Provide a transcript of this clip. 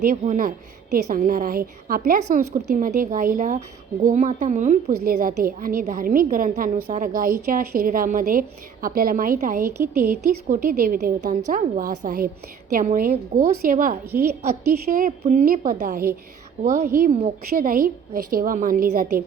होणार ते सांगणार आहे. आपल्या संस्कृतीमध्ये गाईला गोमाता म्हणून पूजले जाते आणि धार्मिक ग्रंथानुसार गाईच्या शरीरामध्ये आपल्याला माहीत आहे की 33 कोटी देवीदेवतांचा वास आहे. त्यामुळे गोसेवा ही अतिशय पुण्यपद आहे व ही मोक्षदायी सेवा मानली जाते.